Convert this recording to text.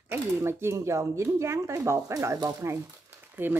Cái gì mà chiên giòn dính dáng tới bột, cái loại bột này thì mình.